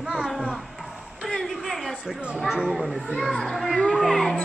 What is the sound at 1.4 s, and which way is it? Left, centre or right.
Speech, centre.